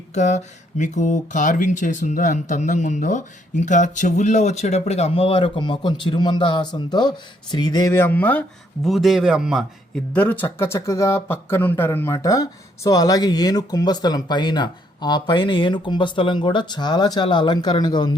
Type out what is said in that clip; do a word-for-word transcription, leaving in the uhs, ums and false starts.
మీకు కార్వింగ్ చేసిందో, ఎంత అందంగా ఉందో. ఇంకా చెవుల్లో వచ్చేటప్పటికి అమ్మవారి ఒక ముఖం చిరుమందహాసంతో శ్రీదేవి అమ్మ, భూదేవి అమ్మ ఇద్దరు చక్క చక్కగా పక్కన ఉంటారనమాట. సో అలాగే ఏను కుంభస్థలం పైన, ఆ పైన ఏను కుంభస్థలం కూడా చాలా చాలా అలంకరణగా ఉంది.